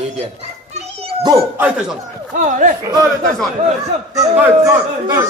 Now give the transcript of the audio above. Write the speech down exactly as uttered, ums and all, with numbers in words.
Bien. Go! Allez Tyson! Allez! Allez Tyson! Tyson! Tyson!